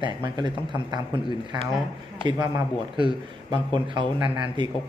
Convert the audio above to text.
ตกมันก็เลยต้องทำตามคนอื่นเขาคิดว่ามาบวชคือบางคนเขานานๆทีเขา